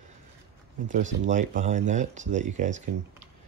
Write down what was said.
And throw some light behind that so that you guys can